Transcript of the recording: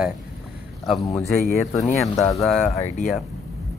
है। अब मुझे ये तो नहीं अंदाज़ा आइडिया।